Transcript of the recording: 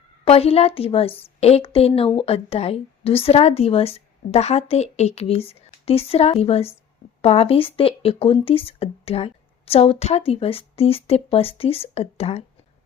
पहिला दिवस 1 ते 9 अध्याय, दुसरा दिवस 10 ते 21, तिसरा दिवस 22 ते 29 अध्याय, चौथा दिवस 30 ते 35 अध्याय.